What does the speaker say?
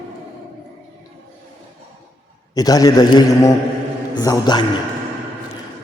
І далі дає йому завдання.